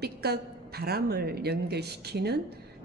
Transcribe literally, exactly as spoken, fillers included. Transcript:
빛과 바람을 연결시키는.